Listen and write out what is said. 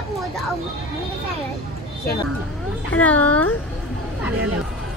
Ngồi cho ông những cái xe đấy. Hello.